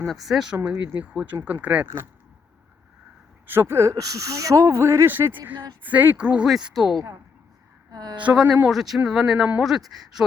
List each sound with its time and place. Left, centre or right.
0.1 s speech: centre
0.5 s speech: right
3.5 s speech: right
3.9 s speech: right
5.0 s speech: right
7.9 s a woman's voice: right
8.2 s speech: centre
8.7 s speech: centre